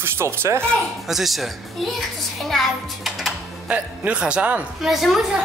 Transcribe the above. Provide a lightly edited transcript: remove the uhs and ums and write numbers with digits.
Verstopt, zeg. Nee. Wat is er? De lichten zijn uit. Nu gaan ze aan. Maar ze moeten